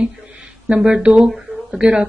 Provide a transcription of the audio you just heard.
Number 2, अगर आप।